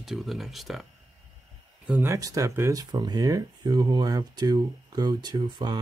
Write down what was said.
Do the next step. The next step is from here, you have to go to